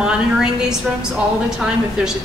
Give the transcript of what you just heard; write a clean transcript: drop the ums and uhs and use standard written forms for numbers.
Monitoring these rooms all the time. If there's a